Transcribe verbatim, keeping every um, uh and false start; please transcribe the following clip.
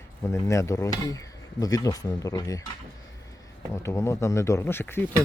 Вони недорогі, ну, відносно недорогі. От, то воно нам недорого. Ну, ще кріплення.